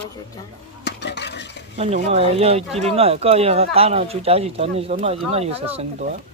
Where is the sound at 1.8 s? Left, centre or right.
Right.